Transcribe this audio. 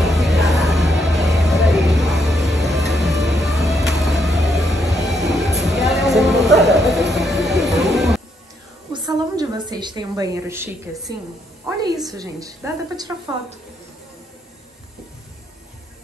O salão de vocês tem um banheiro chique assim? Olha isso, gente. Dá até pra tirar foto.